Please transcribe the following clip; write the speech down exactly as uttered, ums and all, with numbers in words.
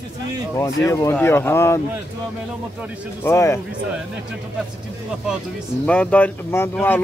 Bom dia, bom dia, Orlando. Tu é o melhor motorista do Olha. Sul, viu? Nem adianta tá sentindo tua falta, viu? Manda, manda um alô.